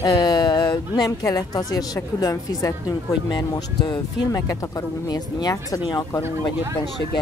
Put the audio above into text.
Nem kellett azért se külön fizetnünk, hogy mert most filmeket akarunk nézni, játszani akarunk, vagy éppenséggel.